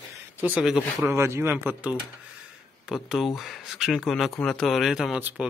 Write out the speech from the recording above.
Tu sobie go poprowadziłem pod tą skrzynką na akumulatory, tam od spodu.